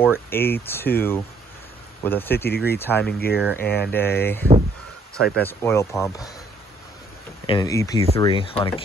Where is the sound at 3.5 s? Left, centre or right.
Left.